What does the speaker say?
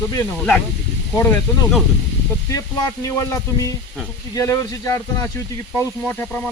बेणं होतं, लागली. खोडव्याचं नव्हतं. नव्हतं. तर ते प्लॉट निवडला तुम्ही. तुमची गेल्या वर्षीची अडचण अशी होती की पाऊस मोठ्या प्रमाणात.